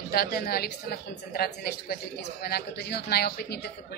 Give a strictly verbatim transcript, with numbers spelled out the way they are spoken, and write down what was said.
Дадена липсата на концентрация, нещо, което и ти спомена, като един от най-опитните футболисти.